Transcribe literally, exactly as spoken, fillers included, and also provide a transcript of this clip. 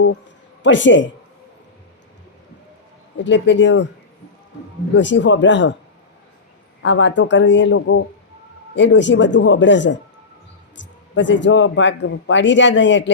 પડશે. એટલે પેલી ડોશી હોભળે હ આ વાતો કરે એ લોકો, એ ડોશી બધું હોભળે છે. પછી જો ભાગ પાડી રહ્યા નહીં એટલે.